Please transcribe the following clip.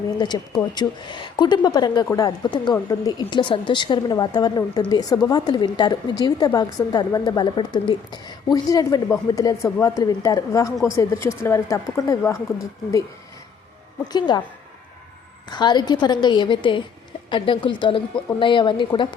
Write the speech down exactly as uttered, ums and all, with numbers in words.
సమయంగా చెప్పుకోవచ్చు. కుటుంబ పరంగా కూడా అద్భుతంగా ఉంటుంది. ఇంట్లో సంతోషకరమైన వాతావరణం ఉంటుంది. శుభవార్తలు వింటారు. మీ జీవిత భాగస్వామితో అనుబంధం బలపడుతుంది. ఊహించినటువంటి బహుమతులు లేదా శుభవార్తలు వింటారు. వివాహం కోసం ఎదురు చూస్తున్న వారికి తప్పకుండా వివాహం కుదురుతుంది. ముఖ్యంగా ఆరోగ్యపరంగా ఏవైతే అడ్డంకులు తొలగి ఉన్నాయో అవన్నీ కూడా.